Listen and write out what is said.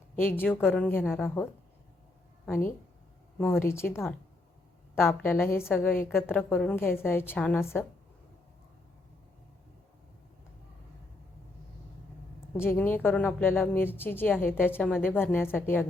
एकजीव करून घेणार आहोत आणि मोहरीची डाळ. तर आपल्याला हे सगळं एकत्र करून घ्यायचं आहे छान असं, जेणेकरून आपल्याला मिरची जी आहे त्याच्यामध्ये भरण्यासाठी.